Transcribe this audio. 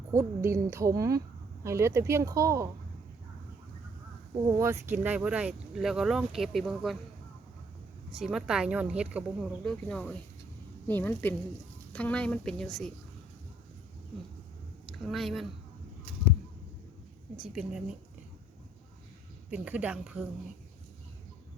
ขุดดินถมให้เหลือแต่เพียงคอ บ่ฮู้ว่าสิกินได้บ่ได้แล้วก็ลองเก็บไปเบิ่งก่อน สิมาตายย้อนเห็ดก็บ่ฮู้ดอกเด้อพี่น้องเอ้ย นี่มันเป็นข้างในมันเป็นจังซี่ ข้างในมันสิเป็นแบบนี้ เป็นคือดังเพิงนี่